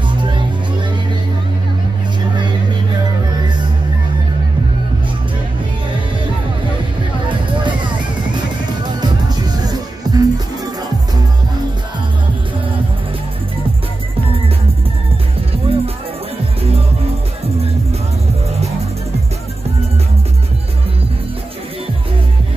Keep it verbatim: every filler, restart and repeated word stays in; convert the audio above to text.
Strange lady, she made me nervous. She took me in and gave me breakfast. She said,